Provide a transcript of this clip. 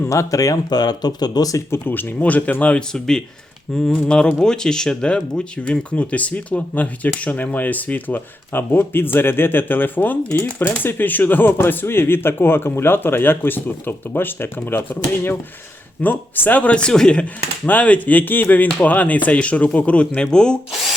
На 3 ампера, тобто досить потужний. Можете навіть собі на роботі ще де-будь ввімкнути світло, навіть якщо немає світла, або підзарядити телефон, і, в принципі, чудово працює від такого акумулятора, як ось тут. Тобто, бачите, акумулятор вийняв. Ну, все працює. Навіть який би він поганий цей шурупокрут не був.